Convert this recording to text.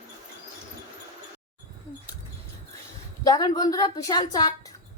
দেখেন বন্ধুরা, বিশাল চাট।